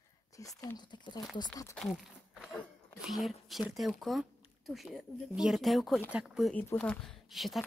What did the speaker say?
To jest ten, to tak do statku. Wiertełko. Tu się Wiertełko i tak i pływa, się tak.